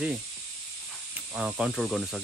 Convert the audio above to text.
चाहिँ कन्ट्रोल गर्नु सकेँ।